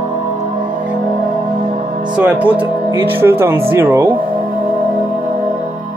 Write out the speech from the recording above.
So I put each filter on 0.